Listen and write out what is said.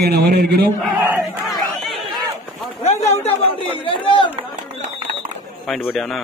என வரவேற்கிறோம். பாயிண்ட் போட்டியானா?